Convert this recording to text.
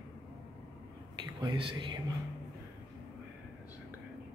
Que guay ese gema.